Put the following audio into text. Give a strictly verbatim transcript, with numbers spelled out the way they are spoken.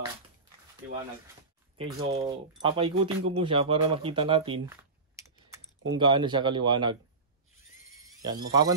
Liwanag. Okay, so papaikutin ko po siya para makita natin kung gaano siya kaliwanag. Yan, mapapansin.